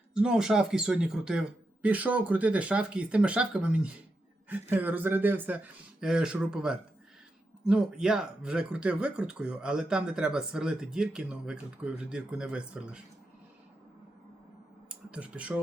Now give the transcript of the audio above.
Знову шафки сьогодні крутив. Пішов крутити шафки, і з тими шафками мені розрядився шуруповерт. Ну, я вже крутив викруткою, але там, де треба сверлити дірки, ну, викруткою вже дірку не висверлиш. Тож пішов.